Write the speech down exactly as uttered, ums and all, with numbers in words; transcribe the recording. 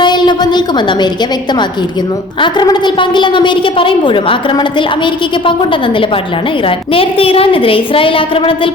ഇസ്രായേലിനൊപ്പം നിൽക്കുമെന്ന് അമേരിക്ക വ്യക്തമാക്കിയിരിക്കുന്നു. ആക്രമണത്തിൽ പങ്കില്ലെന്ന് അമേരിക്ക പറയുമ്പോഴും ആക്രമണത്തിൽ അമേരിക്കയ്ക്ക് പങ്കുണ്ടെന്ന നിലപാടിലാണ് ഇറാൻ. നേരത്തെ ഇറാനെതിരെ ഇസ്രായേൽ ആക്രമണത്തിൽ.